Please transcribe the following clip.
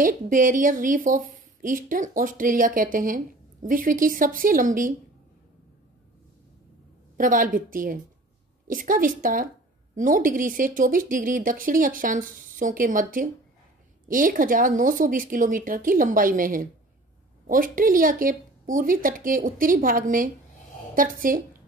Great Barrier Reef of Eastern Australia कहते हैं, विश्व की सबसे लंबी प्रवाल भित्ति है। इसका विस्तार 9 डिग्री से 24 डिग्री दक्षिणी अक्षांशों के मध्य 1920 किलोमीटर की लंबाई में है। ऑस्ट्रेलिया के पूर्वी तट के उत्तरी भाग में तट से।